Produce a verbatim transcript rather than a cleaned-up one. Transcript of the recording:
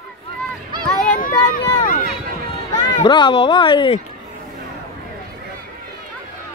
Vai Antonio! Vai! Bravo, vai!